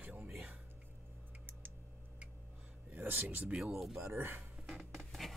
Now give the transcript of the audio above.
Kill me. Yeah, that seems to be a little better.